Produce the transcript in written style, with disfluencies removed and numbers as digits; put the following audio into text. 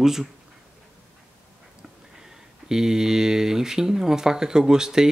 Uso. E, enfim, é uma faca que eu gostei.